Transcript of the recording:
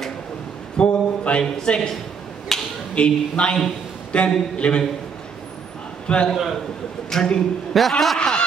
4, 5, 6, 8, 9, 10, 11, 12, 13.